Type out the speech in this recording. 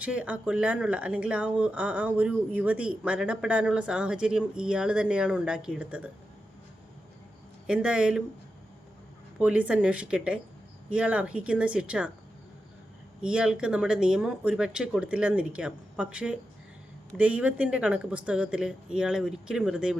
പക്ഷേ ആ കൊല്ലാനുള്ള അല്ലെങ്കിൽ ആ ഒരു യുവതി മരണപ്പെടാനുള്ള സാഹചര്യം ഇയാൾ തന്നെയാണ് ഉണ്ടാക്കിയെടുത്തത്. എന്തായാലും പോലീസ് അന്വേഷിക്കട്ടെ. ഇയാൾ അർഹിക്കുന്ന ശിക്ഷ ഇയാൾക്ക് നമ്മുടെ നിയമം ഒരുപക്ഷെ കൊടുത്തില്ലെന്നിരിക്കാം. പക്ഷേ ദൈവത്തിന്റെ കണക്ക് പുസ്തകത്തിൽ ഇയാളെ ഒരിക്കലും വെറുതെ.